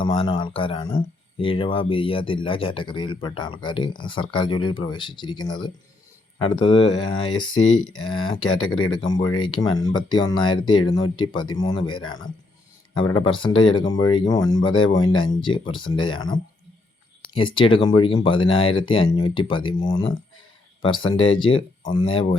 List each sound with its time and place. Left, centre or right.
0.0 s speech: left